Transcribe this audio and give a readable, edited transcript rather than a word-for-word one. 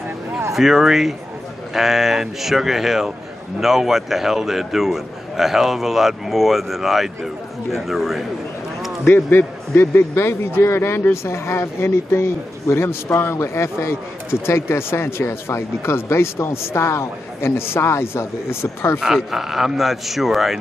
Fury and Sugar Hill know what the hell they're doing a hell of a lot more than I do in the ring. Did Big Baby Jared Anderson have anything with him sparring with Efe to take that Sanchez fight? Because based on style and the size of it, it's a perfect... I'm not sure. I